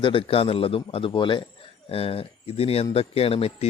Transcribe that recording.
ചെയ്തെടുക്കുക എന്നുള്ളതും അതുപോലെ ഇതിന് എന്തൊക്കെയാണ്.